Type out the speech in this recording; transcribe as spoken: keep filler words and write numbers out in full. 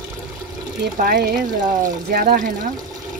ये पाए ज़रा ज़्यादा है ना।